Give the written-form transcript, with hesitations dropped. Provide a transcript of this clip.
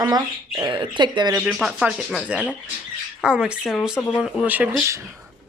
Ama tek de verebilirim, fark etmez yani. Almak isteyen olursa bana ulaşabilir.